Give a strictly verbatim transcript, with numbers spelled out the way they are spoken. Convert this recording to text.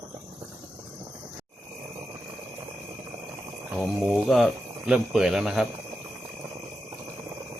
หมูก็เริ่มเปื่อยแล้วนะครับ